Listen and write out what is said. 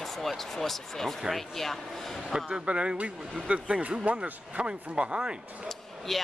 To force a fifth, right? Yeah. But I mean, the thing is, we won this coming from behind. Yeah.